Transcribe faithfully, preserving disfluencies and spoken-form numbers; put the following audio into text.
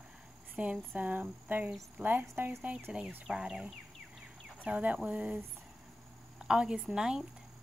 Since um, Thursday, last Thursday. Today is Friday. So that was August ninth.